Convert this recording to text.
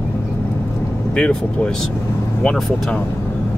Beautiful place. Wonderful town.